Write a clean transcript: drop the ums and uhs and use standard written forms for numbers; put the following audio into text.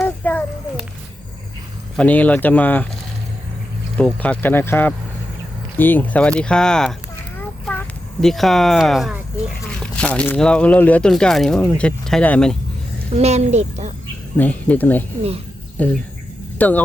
วันนี้เราจะมาปลูกผักกันนะครับ อิงสวัสดีค่ะ ดีค่ะ สวัสดีค่ะ นี่เราเหลือต้นกล้านี่มันใช้ได้ไหมนี่ แมมเด็ดอ่ะ ไหนเด็ดตรงไหน เนี่ย เออต้องเอา